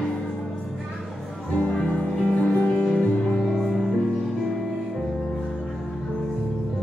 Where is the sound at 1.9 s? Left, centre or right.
Centre.